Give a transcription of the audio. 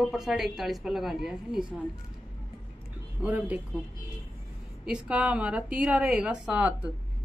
ऊपर 41.5 पर लगा लिया है निशान। और अब देखो इसका हमारा तीरा रहेगा 7।